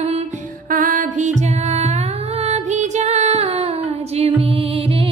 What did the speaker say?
आ भी जा आज मेरे।